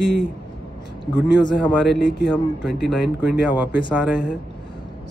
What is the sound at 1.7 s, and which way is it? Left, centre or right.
Speech, centre.